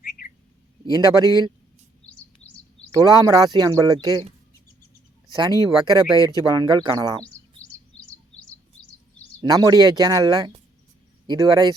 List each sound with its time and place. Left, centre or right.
0.9 s speech: centre
2.4 s chirp: left
2.9 s speech: centre
5.3 s speech: centre
9.4 s speech: centre